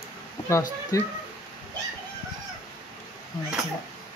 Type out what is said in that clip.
Plastik. Nah, coba.